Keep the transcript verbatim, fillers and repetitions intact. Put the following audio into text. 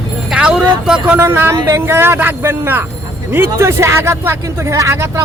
কাউরও কখনো নাম বেঙ্গায়া ডাকবেন না, নিশ্চয় সে আঘাতটা কিন্তু হ্যাঁ আঘাতটা।